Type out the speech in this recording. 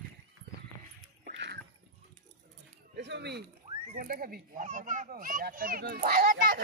এ সৌমি, তুই কোনটা খাবি? একটা দুটো।